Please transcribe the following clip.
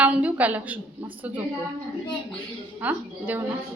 लावून देऊ का लक्ष? मस्त झोपेल. हां, देऊ ना.